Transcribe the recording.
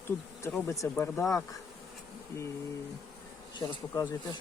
Тут робиться бардак і ще раз показую те, що.